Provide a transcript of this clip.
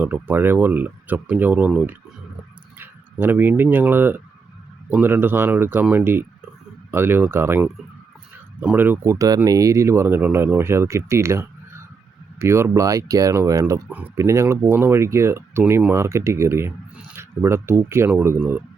കേട്ടോ, പഴയ പോലല്ല, ചപ്പും ചവറുമൊന്നുമില്ല. അങ്ങനെ വീണ്ടും ഞങ്ങൾ ഒന്ന് രണ്ട് സാധനം എടുക്കാൻ വേണ്ടി അതിലൊന്ന് കറങ്ങി. നമ്മുടെ ഒരു കൂട്ടുകാരൻ ഏരിയയിൽ പറഞ്ഞിട്ടുണ്ടായിരുന്നു, പക്ഷേ അത് കിട്ടിയില്ല. പ്യുവർ ബ്ലാക്കാണ് വേണ്ടത്. പിന്നെ ഞങ്ങൾ പോകുന്ന വഴിക്ക് തുണി മാർക്കറ്റിൽ കയറി. ഇവിടെ തൂക്കിയാണ് കൊടുക്കുന്നത്.